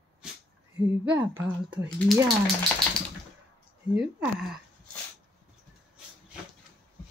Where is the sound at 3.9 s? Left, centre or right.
Centre.